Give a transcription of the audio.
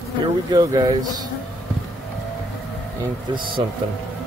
Here we go, guys. Ain't this something?